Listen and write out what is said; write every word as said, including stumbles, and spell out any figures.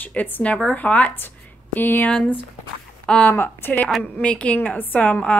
It's never hot. And um, today I'm making some uh,